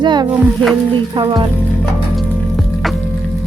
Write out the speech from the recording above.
এবং হেলদি খাবার।